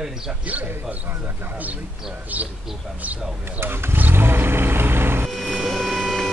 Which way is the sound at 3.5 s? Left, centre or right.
Right.